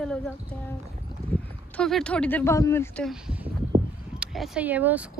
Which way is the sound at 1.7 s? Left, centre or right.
Centre.